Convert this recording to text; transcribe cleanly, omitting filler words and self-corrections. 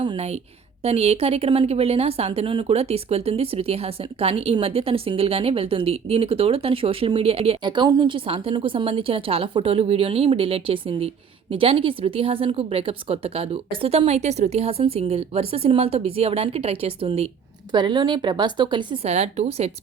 ఉన్నాయి. తను ఏ కార్యక్రమానికి వెళ్ళినా శాంతనును కూడా తీసుకువెళ్తుంది శృతి హాసన్. కానీ ఈ మధ్య తను సింగిల్గానే వెళ్తుంది. దీనికి తోడు తన social media account నుంచి శాంతనుకు సంబంధించిన చాలా ఫోటోలు, వీడియోల్ని ఈమె డిలీట్ చేసింది. నిజానికి శృతి హాసన్కు బ్రేకప్స్ కొత్త కాదు. ప్రస్తుతం అయితే శృతి హాసన్ సింగిల్. వరుస సినిమాలతో బిజీ అవ్వడానికి ట్రై చేస్తుంది. త్వరలోనే ప్రభాస్తో కలిసి సలార్ 2 సెట్స్.